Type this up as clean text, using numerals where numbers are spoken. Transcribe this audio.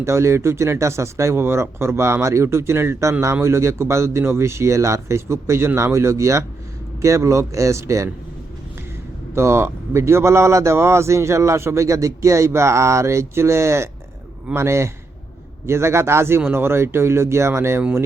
তাহলে ইউটিউব চ্যানেলটা সাবস্ক্রাইব করবা। আমার ইউটিউব চ্যানেলটার নাম হইল গিয়া কুবাজউদ্দিন অফিসিয়াল, আর ফেসবুক পেজের নাম হইল গিয়া কে ব্লগ S10। তো ভিডিও পালা পালা দেওয়াও আছে ইনশাল্লাহ, সবাইকে দেখতে আইবা। আর অ্যাকচুয়ালি মানে যে জায়গাত আছি মনে করো এটা হইল গিয়া মানে।